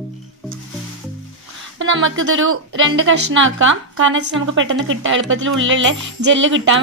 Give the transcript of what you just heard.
അപ്പം നമുക്കിതൊരു രണ്ട് കഷ്ണാക്കാം. കാരണം വെച്ചാൽ നമുക്ക് പെട്ടെന്ന് കിട്ടാൻ എളുപ്പത്തിൽ ഉള്ളിലുള്ള ജെല്ല് കിട്ടാൻ.